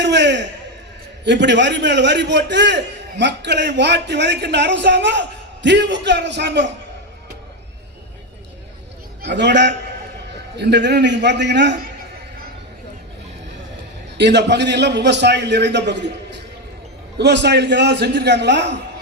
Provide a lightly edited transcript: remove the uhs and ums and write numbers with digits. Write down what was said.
உயர்வு, இப்படி வரி மேல் வரி போட்டு மக்களை வாட்டி வதைக்கின்ற அரசாங்கம் திமுக அரசாங்கம். அதோட இந்த தினம் நீங்க பாத்தீங்கன்னா இந்த பகுதியெல்லாம் விவசாயிகள் நிறைந்த பகுதி. விவசாயிகளுக்கு ஏதாவது செஞ்சிருக்காங்களா?